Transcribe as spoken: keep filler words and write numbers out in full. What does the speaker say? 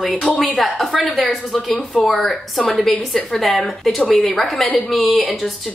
Told me that a friend of theirs was looking for someone to babysit for them. They told me they recommended me and just to